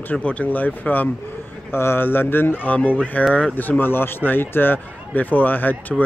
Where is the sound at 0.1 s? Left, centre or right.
Left.